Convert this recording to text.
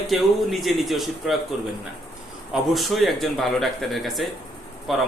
কেউ নিজে নিজে ওষুধ প্রয়োগ করবেন না, অবশ্যই একজন ভালো ডাক্তারের কাছে পরামর্শ।